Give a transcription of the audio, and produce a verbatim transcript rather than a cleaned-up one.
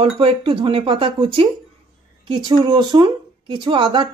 অল্প একটু ধনেপাতা কুচি, কিছু রসুন, কিছু আদার।